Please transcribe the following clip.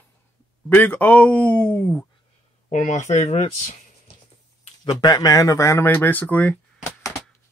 Big O! One of my favorites. The Batman of anime, basically.